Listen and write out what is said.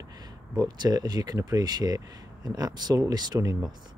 But as you can appreciate, an absolutely stunning moth.